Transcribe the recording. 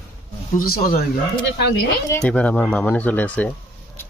পূজা চাব যাওঁ। এইবাৰ আমাৰ মামনি চলি আছে।